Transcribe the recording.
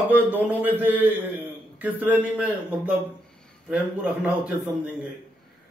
अब दोनों में से किस श्रेणी में मतलब प्रेम को रखना उचित समझेंगे?